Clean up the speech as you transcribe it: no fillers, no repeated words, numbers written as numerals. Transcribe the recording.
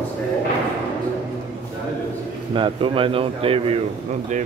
Matou, mas não teve.